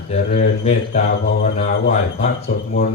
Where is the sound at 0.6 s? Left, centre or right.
Left.